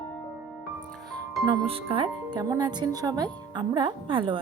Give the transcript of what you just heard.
নমস্কার, কেমন আছেন সবাই? আমরা ভালো।